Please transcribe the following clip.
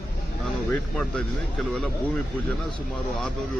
ನಾನು ವೇಟ್ ಮಾಡ್ತಾ ಇದ್ದೀನಿ. ಕೆಲವೆಲ್ಲ ಭೂಮಿ ಪೂಜೆನ ಸುಮಾರು 600.